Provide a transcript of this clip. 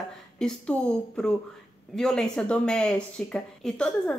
estupro, violência doméstica e todas as